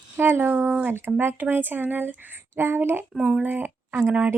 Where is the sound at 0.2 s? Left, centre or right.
Right.